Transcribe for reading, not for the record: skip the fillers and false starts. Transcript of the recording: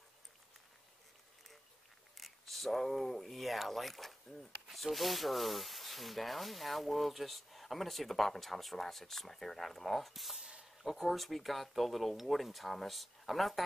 So, yeah, like, so those are two down. Now I'm going to save the Boppin Thomas for last. It's just my favorite out of them all. Of course, we got the little wooden Thomas. I'm not that